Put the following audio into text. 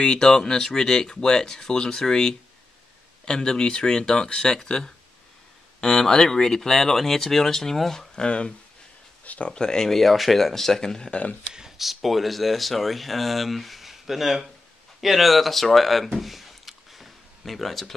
Darkness, Riddick, Wet, Forza 3, MW3 and Dark Sector. I don't really play a lot in here, to be honest, anymore. Start playing. Anyway, yeah, I'll show you that in a second. Spoilers there, sorry. But no, yeah, no, that's alright. Maybe I like to play.